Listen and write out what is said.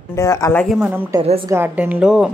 and అలాగే మనం terrace గార్డెన్లో